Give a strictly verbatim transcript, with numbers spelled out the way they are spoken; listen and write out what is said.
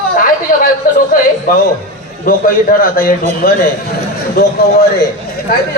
काय तुझ्या बायकोचं डोकं आहे? भाऊ, डोकं इथं राहता, हे डोंगर आहे, डोकं वर आहे. काय तुझ्या?